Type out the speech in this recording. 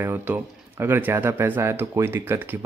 हो तो। अगर ज़्यादा पैसा है तो कोई दिक्कत की।